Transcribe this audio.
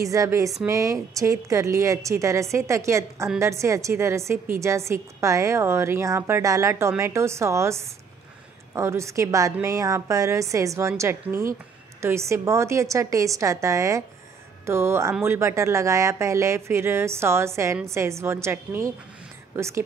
Pizza base में छेद कर लिए अच्छी तरह से, ताकि अंदर से अच्छी तरह से पिज़्ज़ा सीख पाए। और यहाँ पर डाला टोमेटो सॉस और उसके बाद में यहाँ पर शेज़वान चटनी, तो इससे बहुत ही अच्छा टेस्ट आता है। तो अमूल बटर लगाया पहले, फिर सॉस एंड शेज़वान चटनी, उसके।